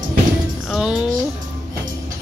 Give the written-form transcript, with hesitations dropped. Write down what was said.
Oh.